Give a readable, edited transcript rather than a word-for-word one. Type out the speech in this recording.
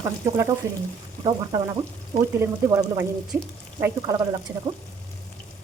আমি চোকলাটাও ফেলিনি, ওটাও ভর্তা বানাবো। ওই তেলের মধ্যে বড়াগুলো বানিয়ে নিচ্ছি, তাই একটু কালো কালো লাগছে দেখো।